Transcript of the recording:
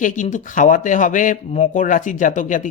কিন্তু খাওয়াতে হবে মকর রাশির জাতক।